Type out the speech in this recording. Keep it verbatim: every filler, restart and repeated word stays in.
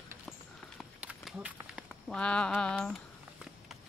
Wow.